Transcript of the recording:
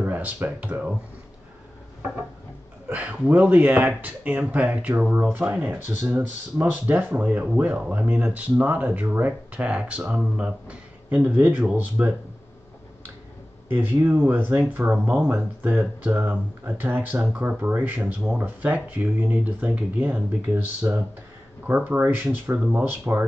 Aspect, though. Will the act impact your overall finances? And it's most definitely it will. I mean, it's not a direct tax on individuals, but if you think for a moment that a tax on corporations won't affect you, you need to think again, because corporations, for the most part,